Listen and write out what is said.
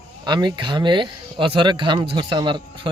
আমি ঘামে অঝরে ঘাম ঝরছে আমার।